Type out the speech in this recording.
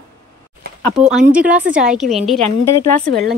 അപ്പോൾ 5 ഗ്ലാസ് ചായക്ക് വേണ്ടി 2.5 ഗ്ലാസ് വെള്ളം.